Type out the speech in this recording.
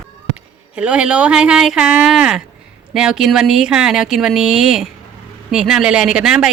Hello hello hi hi ค่ะ แนวกินวันนี้ค่ะ แนวกินวันนี้ นี่น้ำแร่ๆนี่ก็น้ำใบ